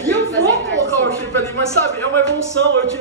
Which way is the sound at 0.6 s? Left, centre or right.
Right.